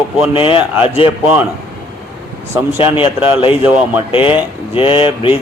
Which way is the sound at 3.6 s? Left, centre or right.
Centre.